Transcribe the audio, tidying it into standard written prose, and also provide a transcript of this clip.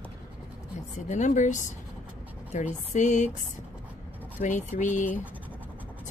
Let's see the numbers. 36, 23,